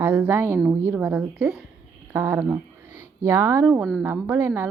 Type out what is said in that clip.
அதுதான் என் உயிர் வர்றதுக்கு காரணம். யாரும் உன்னை நம்பலைனாலும்.